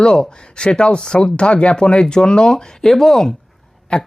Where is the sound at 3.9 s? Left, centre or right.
Left.